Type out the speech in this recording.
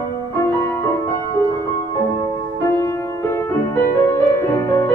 (no speech)